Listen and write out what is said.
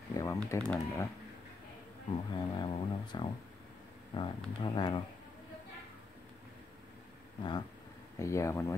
Giờ bấm tiếp lần nữa, 1 2 3 4 5 6, rồi bấm thoát ra luôn. Đó, bây giờ mình mới.